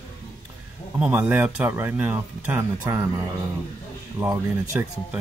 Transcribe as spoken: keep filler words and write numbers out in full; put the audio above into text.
I'm on my laptop right now. From time to time, I uh, log in and check some things.